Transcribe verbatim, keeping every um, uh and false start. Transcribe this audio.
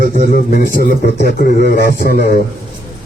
మినిస్టర్లు ప్రతి ఒక్కరు ఈరోజు రాష్ట్రంలో.